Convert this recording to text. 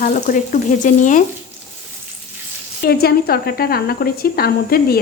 ভালো করে একটু ভেজে নিয়ে এই যে আমি তরকারিটা রান্না করেছি তার মধ্যে দিয়ে।